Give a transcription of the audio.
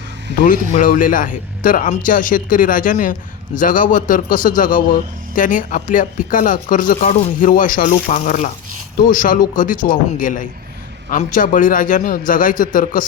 धुळीत मिळवलेलं आहे. तर आमच्या शेतकरी राजाने जगावं तर कसं जगावं? त्याने आपल्या पिकाला कर्ज काढून हिरवा शालू पांघरला. तो शालू कधीच वाहून गेलाय. आमच्या बळीराजानं जगायचं तर कसं?